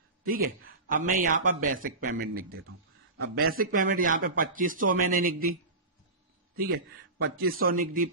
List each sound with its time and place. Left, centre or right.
0.3 s a man's voice: right
3.4 s a man's voice: right
6.6 s a man's voice: right